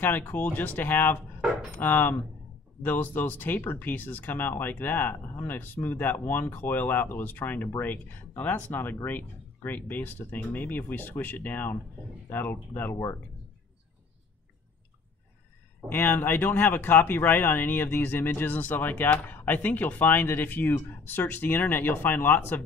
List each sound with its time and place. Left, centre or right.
0.0 s speech: left
12.9 s speech: left
15.9 s speech: left